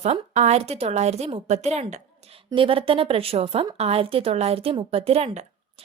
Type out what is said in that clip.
1932. നിവർത്തന പ്രക്ഷോഭം 1932.